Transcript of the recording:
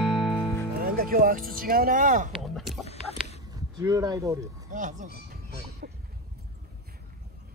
なんか今日は靴違うな。従来通り。ああ、そうか。